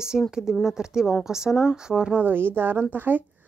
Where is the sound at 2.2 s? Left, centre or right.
Right.